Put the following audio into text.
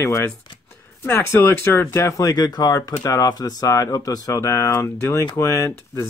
Anyways, Max Elixir, definitely a good card. Put that off to the side. Oh, those fell down. Delinquent, the